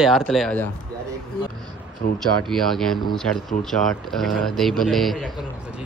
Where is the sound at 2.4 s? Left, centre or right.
Centre.